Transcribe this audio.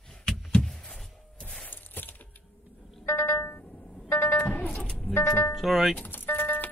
Neutral. Sorry.